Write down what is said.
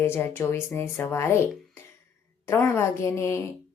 2024ને સવારે 3 વાગ્યે.